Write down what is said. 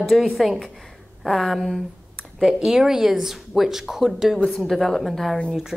I do think that areas which could do with some development are in New.